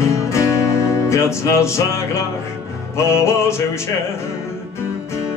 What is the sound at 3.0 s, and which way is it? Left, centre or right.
Music, left.